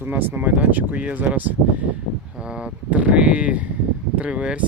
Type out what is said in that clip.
У нас на майданчику є зараз три версії.